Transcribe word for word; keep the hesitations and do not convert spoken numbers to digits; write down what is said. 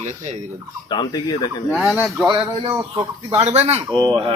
টানতে গিয়ে দেখেন। না না, জলে রইলে ও শক্তি বাড়বে না। ও হ্যাঁ।